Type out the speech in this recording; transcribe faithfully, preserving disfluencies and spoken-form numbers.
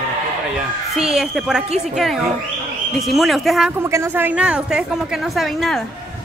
Por allá. Sí, este, por aquí si quieren. O disimulen. Ustedes hagan como que no saben nada. Ustedes como que no saben nada.